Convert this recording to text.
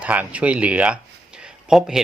ทางช่วยเหลือ พบเห็น